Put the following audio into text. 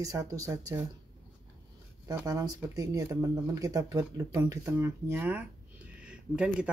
Satu saja. Kita tanam seperti ini ya teman-teman. Kita buat lubang di tengahnya. Kemudian kita